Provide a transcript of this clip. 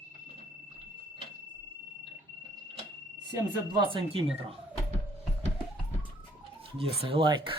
72 сантиметра. Yes, I like.